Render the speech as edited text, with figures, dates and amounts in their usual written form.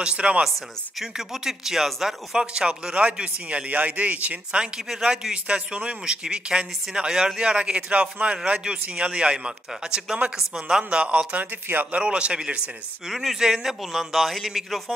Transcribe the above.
Çalıştıramazsınız. Çünkü bu tip cihazlar ufak çaplı radyo sinyali yaydığı için sanki bir radyo istasyonuymuş gibi kendisini ayarlayarak etrafına radyo sinyali yaymakta. Açıklama kısmından da alternatif fiyatlara ulaşabilirsiniz. Ürün üzerinde bulunan dahili mikrofon.